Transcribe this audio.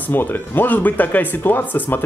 Смотрит. Может быть такая ситуация, смотря.